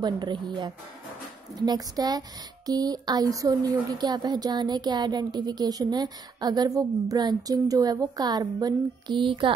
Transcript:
बन रही है। नेक्स्ट है कि आइसोनियो की क्या पहचान है, क्या आइडेंटिफिकेशन है। अगर वो ब्रांचिंग जो है वो कार्बन की